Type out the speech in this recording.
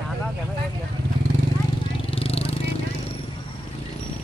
Nó kìa mấy em kìa.